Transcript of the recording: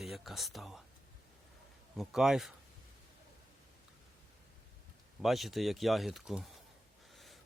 Яка стала. Ну, кайф. Бачите, як ягідку.